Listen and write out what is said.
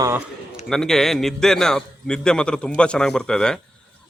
ನನಗೆ ನಿದ್ದೆ ಮಾತ್ರ ತುಂಬ ಚೆನ್ನಾಗಿ ಬರ್ತಾ ಇದೆ.